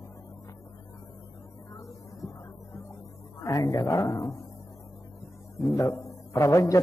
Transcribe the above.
அங்கதான் இந்த பிரபஞ்ச.